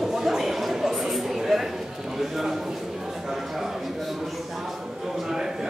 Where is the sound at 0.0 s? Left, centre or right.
Centre.